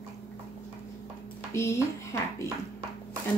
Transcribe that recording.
Be happy. And